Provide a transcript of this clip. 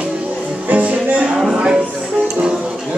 Fishing net.